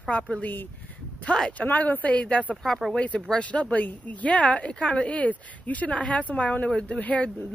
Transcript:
Properly touched. I'm not gonna say that's the proper way to brush it up, but yeah, it kind of is. You should not have somebody on there with the hair.